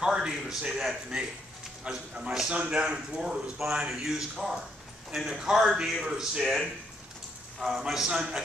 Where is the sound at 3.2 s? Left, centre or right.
Centre.